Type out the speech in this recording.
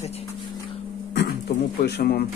Тому пишемо.